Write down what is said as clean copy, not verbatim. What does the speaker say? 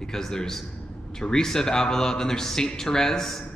Because there's Teresa of Avila, then there's Saint Therese.